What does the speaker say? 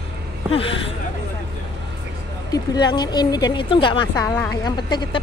Dibilangin ini dan itu nggak masalah. Yang penting kita